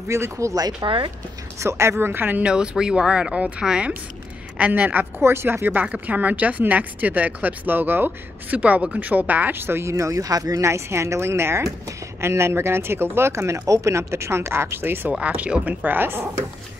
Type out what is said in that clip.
Really cool light bar, so everyone kind of knows where you are at all times. And then of course you have your backup camera just next to the Eclipse logo, super all-wheel control badge, so you know you have your nice handling there. And then we're going to take a look. I'm going to open up the trunk actually, so it'll actually open for us.